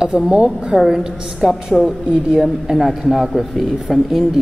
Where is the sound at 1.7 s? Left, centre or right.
Centre.